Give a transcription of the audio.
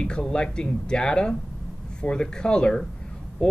Collecting data for the color.